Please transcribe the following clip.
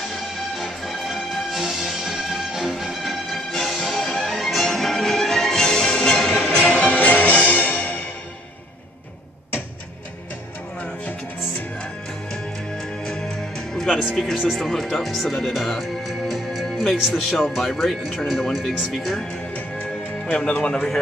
I don't know if you can see that. We've got a speaker system hooked up so that it makes the shell vibrate and turn into one big speaker. We have another one over here.